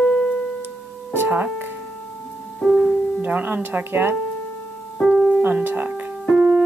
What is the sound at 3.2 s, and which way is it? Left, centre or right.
Speech, right.